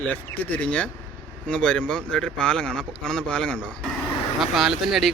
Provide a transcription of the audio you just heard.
Left തിരിഞ്ഞ് ഇങ്ങ് വരുമ്പം ഇതായിട്ടൊരു പാലം കാണാം. കാണുന്ന പാലം കണ്ടോ? ആ പാലത്തിന്റെ അടിയിൽ.